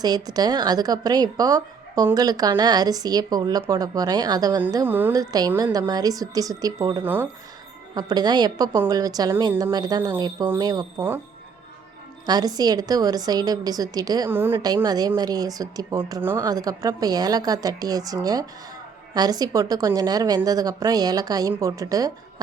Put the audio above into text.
சேர்த்துட்டேன். அதுக்கப்புறம் இப்போது பொங்கலுக்கான அரிசியை இப்போ உள்ளே போட போகிறேன். அதை வந்து 3 டைமு இந்த மாதிரி சுற்றி சுற்றி போடணும். அப்படி தான் எப்போ பொங்கல் வச்சாலுமே இந்த மாதிரி தான் நாங்கள் எப்போவுமே வைப்போம். அரிசி எடுத்து ஒரு சைடு இப்படி சுற்றிட்டு 3 டைம் அதே மாதிரி சுற்றி போட்டுருணும். அதுக்கப்புறம் இப்போ ஏலக்காய் தட்டியாச்சுங்க. அரிசி போட்டு கொஞ்ச நேரம் வெந்ததுக்கப்புறம் ஏலக்காயும் போட்டுட்டு.